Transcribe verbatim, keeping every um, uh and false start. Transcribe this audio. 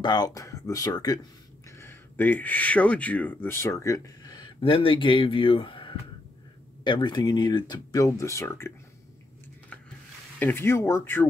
About the circuit. They showed you the circuit. Then they gave you everything you needed to build the circuit. And if you worked your